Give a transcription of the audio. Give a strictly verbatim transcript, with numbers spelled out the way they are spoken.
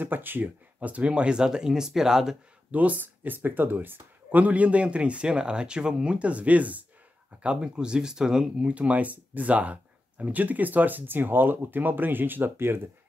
Empatia, mas também uma risada inesperada dos espectadores. Quando Linda entra em cena, a narrativa muitas vezes acaba inclusive se tornando muito mais bizarra. À medida que a história se desenrola, o tema abrangente da perda.